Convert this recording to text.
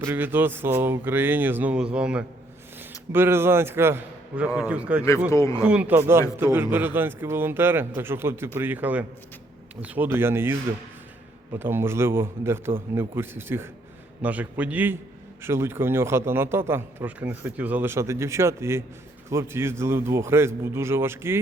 Привітос, слава Україні! Знову з вами Березанська, вже хотів сказати, невтомна. Хунта, да, тобі ж Невтомна. березанські волонтери. Так що хлопці приїхали з сходу, я не їздив, бо там, можливо, дехто не в курсі всіх наших подій. Шелудько, в нього хата на тата, трошки не хотів залишати дівчат, і хлопці їздили вдвох. Рейс був дуже важкий.